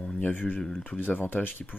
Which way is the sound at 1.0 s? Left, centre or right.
Left.